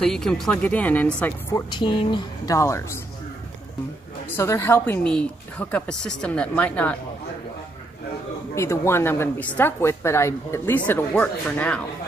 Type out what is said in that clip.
So you can plug it in and it's like $14. So they're helping me hook up a system that might not be the one I'm going to be stuck with, but at least it'll work for now.